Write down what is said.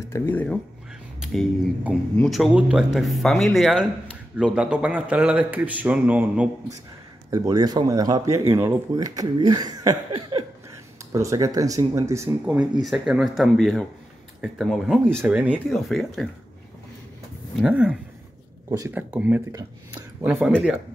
Este video y con mucho gusto, esto es familiar, los datos van a estar en la descripción. No, no, el bolígrafo me dejó a pie y no lo pude escribir. Pero sé que está en 55,000 y sé que no es tan viejo este mobile home y se ve nítido, fíjate. Ah, cositas cosméticas. Bueno, familia,